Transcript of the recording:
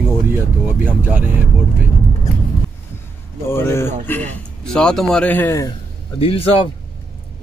हो रही है, तो अभी हम जा रहे हैं एयरपोर्ट पे और साथ हमारे हैं अदील साहब।